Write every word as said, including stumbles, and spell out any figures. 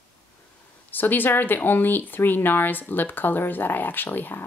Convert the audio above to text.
So these are the only three NARS lip colors that I actually have.